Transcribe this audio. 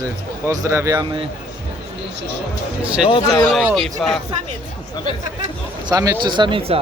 Pozdrawiamy. Siedzi cała ekipa. Samiec czy samica?